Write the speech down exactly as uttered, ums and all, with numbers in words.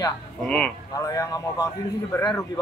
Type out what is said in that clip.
Hmm. Kalau yang nggak mau vaksin sih sebenarnya rugi.